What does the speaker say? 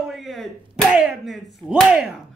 We get bam and slam.